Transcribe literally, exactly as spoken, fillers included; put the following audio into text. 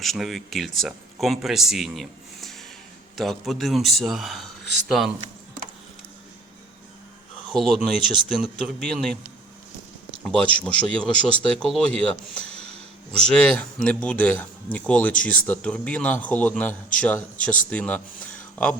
Поршневі кільця компресійні. Так, подивимося стан холодної частини турбіни. Бачимо, що Євро шість екологія, вже не буде ніколи чиста турбіна, холодна частина, а